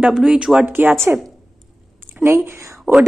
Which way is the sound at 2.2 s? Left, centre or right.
Right.